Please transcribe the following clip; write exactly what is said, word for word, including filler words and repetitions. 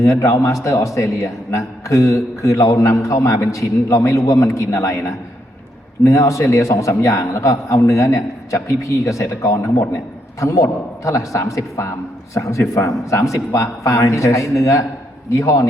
เนื้อ Droughtmaster ออสเตรเลียนะคือคือเรานำเข้ามาเป็นชิ้น เราไม่รู้ว่ามันกินอะไรนะ เนื้อออสเตรเลียสองสามอย่าง แล้วก็เอาเนื้อเนี่ยจากพี่ๆเกษตรกรทั้งหมดเนี่ยทั้งหมดเท่าไหร่สามสิบฟาร์ม สามสิบฟาร์ม สามสิบฟาร์มที่ใช้เนื้อยี่ห้อ